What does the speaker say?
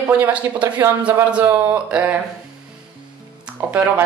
Ponieważ nie potrafiłam za bardzo operować.